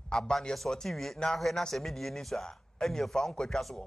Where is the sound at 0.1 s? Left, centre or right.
Centre.